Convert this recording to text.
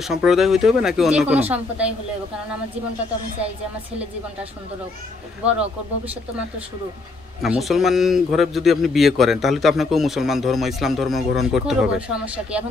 সম্প্রদায় হইতে হবে নাকি অন্য কোনো সম্প্রদায় হলে হবে? কারণ আমার জীবনটা তো আমি চাই যে আমার ছেলের জীবনটা সুন্দর হোক, বড় হোক, ওর ভবিষ্যৎ তো মাত্র শুরু। না, মুসলমান ঘরে যদি আপনি বিয়ে করেন তাহলে তো আপনাকেও মুসলমান ধর্ম, ইসলাম ধর্ম গ্রহণ করতে হবে। সমস্যা কি এখন?